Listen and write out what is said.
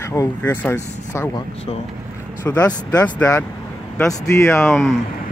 Oh, I guess I sidewalk. So that's that. That's the.